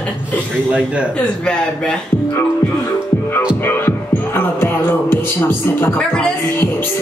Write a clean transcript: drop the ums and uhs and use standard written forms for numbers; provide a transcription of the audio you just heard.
Straight like that. It's bad, bruh. I'm a bad little bitch and I'm snipped like a Barbie hips.